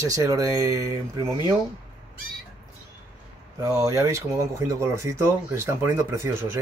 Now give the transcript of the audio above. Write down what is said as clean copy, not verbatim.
Ese es el de un primo mío. Pero ya veis cómo van cogiendo colorcito, que se están poniendo preciosos, ¿eh?